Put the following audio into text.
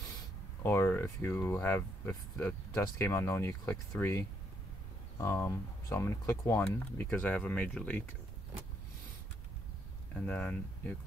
Or if the test came unknown, you click 3. So I'm going to click 1 because I have a major leak. And then you